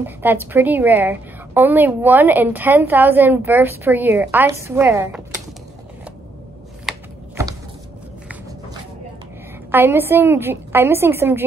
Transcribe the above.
That's pretty rare. Only 1 in 10,000 births per year, I swear. I'm missing some.